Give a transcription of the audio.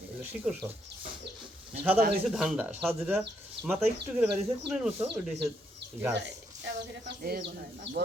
শিকড় সব। সাদা হয়েছে ধানটা, সাদা যেটা মাথা একটু করে বেরিয়েছে কোনের মতো, ওইটা হচ্ছে গাছ।